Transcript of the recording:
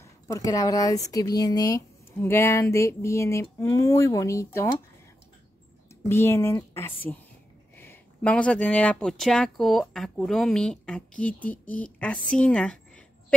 Porque la verdad es que viene grande, viene muy bonito. Vienen así. Vamos a tener a Pochacco, a Kuromi, a Kitty y a Sina.